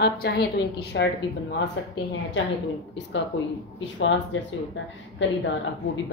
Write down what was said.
आप चाहें तो इनकी शर्ट भी बनवा सकते हैं, चाहें तो इसका कोई विश्वास जैसे होता है कलीदार, आप वो भी।